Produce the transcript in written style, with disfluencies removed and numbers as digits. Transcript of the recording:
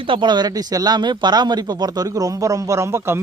சீத்தாப்பழம் varieties எல்லாமே பராமரிப்பை பொறுத்த வரைக்கும் ரொம்ப ரொம்ப ரொம்ப கம்மி.